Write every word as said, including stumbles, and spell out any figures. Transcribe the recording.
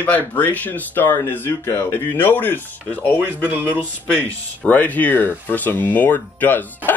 Vibration Star Nezuko. If you notice, there's always been a little space right here for some more dust.